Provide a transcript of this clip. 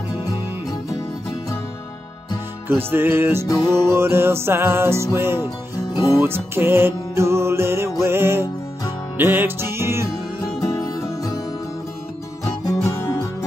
'Cause there's no one else, I swear, holds a candle anywhere next to you.